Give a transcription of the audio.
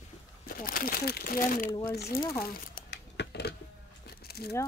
Pour tous ceux qui aiment les loisirs, il y a